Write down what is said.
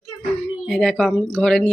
এই দেখো আমি ঘরে নিয়ে।